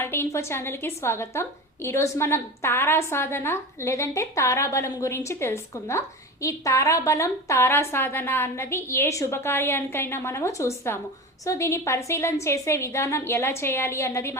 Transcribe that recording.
Multi info ఛానల్కి స్వాగతం. ఈరోజు మనం తారా సాధన లేదంటే తారాబలం గురించి తెలుసుకుందాం. ఈ తారాబలం, తారా సాధన అన్నది ఏ శుభకార్యానికైనా మనము చూస్తాము. సో దీన్ని పరిశీలన చేసే విధానం ఎలా చేయాలి అన్నది.